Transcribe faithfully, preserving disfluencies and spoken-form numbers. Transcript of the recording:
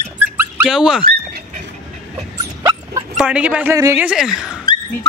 क्या हुआ? पानी की प्यास लग रही है कैसे?